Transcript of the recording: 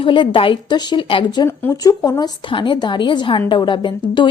হলে দায়িত্বশীল একজন উঁচু কোনো স্থানে দাঁড়িয়ে ঝান্ডা উড়াবেন। 2.